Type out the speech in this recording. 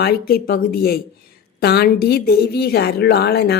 வாழ்க்கை பகுதியை தாண்டி தெய்வீக அருளாளனாக.